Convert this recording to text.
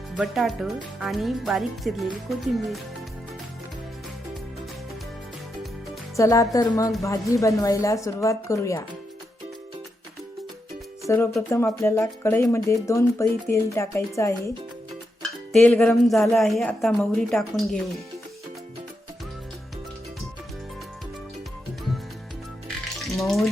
बटाटं आणि बारीक चिरलेली कोथिंबीर. चला तर मग भाजी बनवायला सुरुवात करूया. सर्वप्रथम आपल्याला कढईमध्ये 2 पळी तेल टाकायचं आहे. तेल गरम झालं आहे, आता मोहरी टाकून घेऊ. मोहरी.